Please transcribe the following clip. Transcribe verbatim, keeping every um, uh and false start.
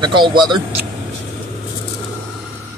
The cold weather.